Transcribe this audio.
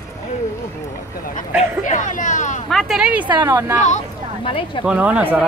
Ma te l'hai vista la nonna? No. Ma lei c'è. Tua nonna sarà.